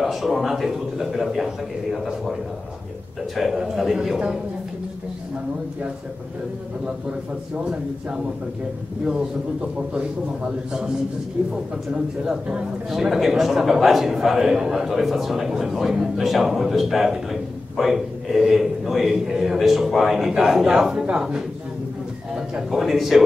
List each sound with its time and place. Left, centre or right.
0.0 s a man's voice: centre
3.3 s a man's voice: centre
12.3 s a man's voice: centre
12.9 s a man's voice: centre